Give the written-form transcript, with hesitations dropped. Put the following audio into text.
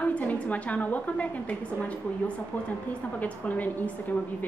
Returning to my channel, welcome back and thank you so much for your support, and please don't forget to follow me on Instagram. I'll be